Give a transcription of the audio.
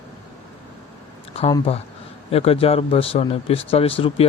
ખાંભા 1245 રૂપિયા.